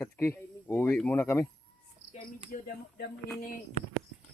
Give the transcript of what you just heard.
Katski, uwi muna kami. Kaya medyo damo-damo ini.